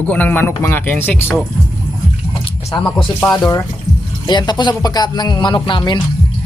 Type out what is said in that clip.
Dugo ng manok, mga kensik. So kasama ko si Father. Ayan, tapos na po pagkat ng manok namin.